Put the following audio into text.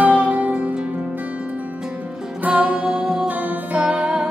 Home,